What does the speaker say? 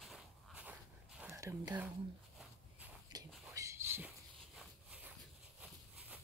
아름다운 김포시시.